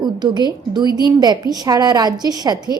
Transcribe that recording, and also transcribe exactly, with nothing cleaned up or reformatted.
উদ্যোগে দুই দিন ব্যাপী সারা রাজ্যের সাথে।